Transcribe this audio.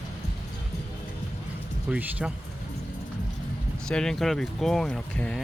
보이시죠? 세일링 클럽 있고 이렇게.